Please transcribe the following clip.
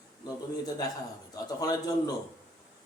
নতুন ইয়েতে দেখা হবে। ততক্ষণের জন্য।